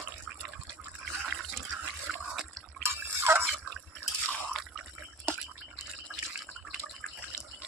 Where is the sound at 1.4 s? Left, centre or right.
Centre.